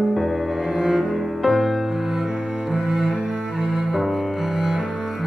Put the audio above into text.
(no speech)